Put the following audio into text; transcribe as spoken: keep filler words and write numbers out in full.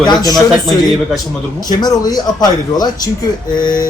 Yani Böyle kemer takmayınca şöyle söyleyeyim. airbag açılma durumu. Kemer olayı apayrı bir olay. Çünkü e,